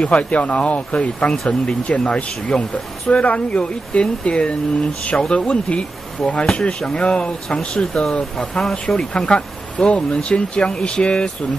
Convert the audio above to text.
坏掉，然后可以当成零件来使用的。虽然有一点点小的问题，我还是想要尝试的把它修理看看。所以我们先将一些损